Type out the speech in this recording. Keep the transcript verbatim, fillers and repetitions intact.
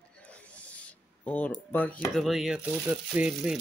और बाकी दवाइयाँ तो उधर पेन में।